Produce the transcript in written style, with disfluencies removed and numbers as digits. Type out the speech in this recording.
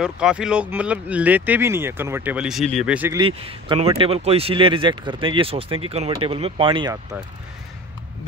और काफ़ी लोग मतलब लेते भी नहीं है कन्वर्टेबल, इसीलिए बेसिकली कन्वर्टेबल को इसीलिए रिजेक्ट करते हैं कि ये सोचते हैं कि कन्वर्टेबल में पानी आता है।